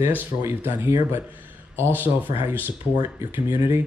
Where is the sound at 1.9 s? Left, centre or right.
Right.